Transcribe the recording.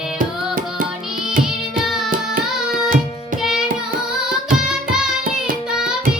ওগো নির্দয়, কেন কাঁদালে তবে?